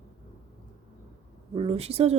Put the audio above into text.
물로 씻어줘.